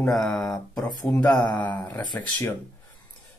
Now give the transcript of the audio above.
Una profunda reflexión.